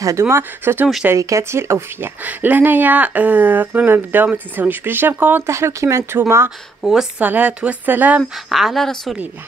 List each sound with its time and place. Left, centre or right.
0.2 s speech: right
2.2 s speech: right
5.5 s speech: right
7.2 s speech: centre
8.5 s a woman's voice: centre